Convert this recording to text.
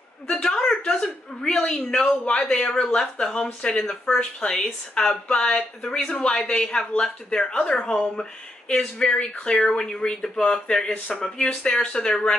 The daughter doesn't really know why they ever left the homestead in the first place, but the reason why they have left their other home is very clear when you read the book. There is some abuse there, so they're